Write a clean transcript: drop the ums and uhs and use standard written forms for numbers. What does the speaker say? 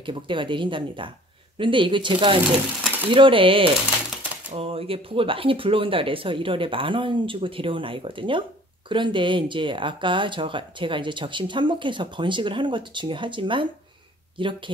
이렇게 목대가 내린답니다. 그런데 이거 제가 이제 1월에 이게 복을 많이 불러온다 그래서 1월에 10,000원 주고 데려온 아이거든요. 그런데 이제 아까 제가 이제 적심 삽목해서 번식을 하는 것도 중요하지만 이렇게.